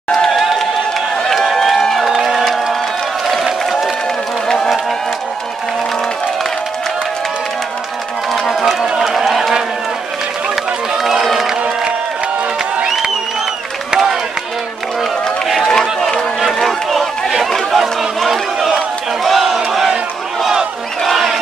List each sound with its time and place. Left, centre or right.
0.3 s a sound: centre
2.0 s crowd: centre
8.5 s run: centre
8.8 s run: centre
9.1 s run: centre
11.0 s run: centre
11.3 s crowd: centre
15.4 s run: centre
17.5 s chatter: centre
19.2 s battle cry: centre
21.0 s a sound: centre